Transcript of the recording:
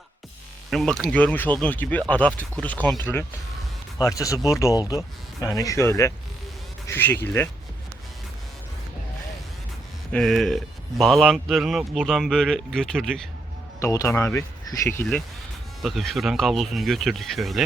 Bakın, görmüş olduğunuz gibi adaptif cruise kontrolün parçası burada oldu. Yani şöyle, şu şekilde. Bağlantılarını buradan böyle götürdük. Davuthan abi, şu şekilde. Bakın, şuradan kablosunu götürdük şöyle.